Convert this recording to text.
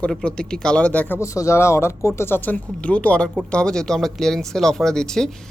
করে প্রত্যেকটি কালারে দেখাবো। সো যারা অর্ডার করতে চাচ্ছেন খুব দ্রুত অর্ডার করতে হবে, যেহেতু আমরা ক্লিয়ারিং সেল অফারে দিচ্ছি।